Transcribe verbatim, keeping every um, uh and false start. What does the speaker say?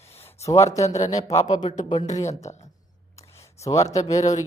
ಸುವಾರ್ತೆ ಅಂದ್ರೇ ಪಾಪ ಬಿಟ್ಟು ಬನ್ನಿರಿ ಅಂತ. ಸುವಾರ್ತೆ ಬೇರೆಯವ್ರಿಗೆ.